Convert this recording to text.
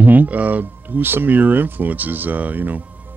Who's some of your influences, you know?